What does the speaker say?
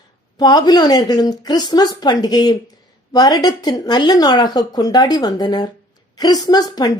பாபிலோனியர்களும் Christmas பண்டிகையை வருடத்தின் நல்ல நாளாக கொண்டாடி வந்தனர். கிறிஸ்துமஸ் பண்டிகை.